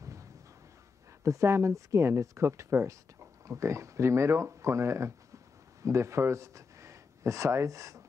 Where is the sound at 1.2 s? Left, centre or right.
Right.